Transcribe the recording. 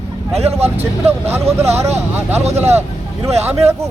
ప్రజలు వాళ్ళు చెప్పిన 406, 420 హామీలకు.